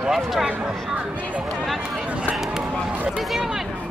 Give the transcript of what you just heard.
It's cracked for sure. 2-0-1.